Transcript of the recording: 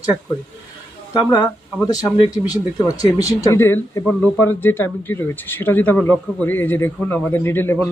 Check করি। তো আমরা আমাদের সামনে একটি মেশিন দেখতে পাচ্ছি। এই মেশিনটা নিডেল এবং লোপারের যে টাইমিংটি রয়েছে সেটা যদি আমরা লক্ষ্য করি, এই যে দেখুন আমাদের নিডেল এবং